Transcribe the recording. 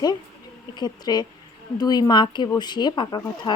এক্ষেত্রে দুই মাকে বসিয়ে পাকা কথা।